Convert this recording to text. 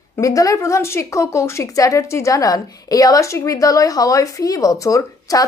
বিদ্যালয়ের প্রধান শিক্ষক কৌশিক চ্যাটার্জি জানান, এই আবাসিক বিদ্যালয় হওয়ায় ফি বছর।